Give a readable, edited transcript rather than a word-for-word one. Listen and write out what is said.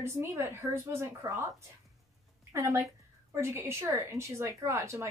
As me, but hers wasn't cropped. And I'm like, where'd you get your shirt? And she's like, garage. I'm like,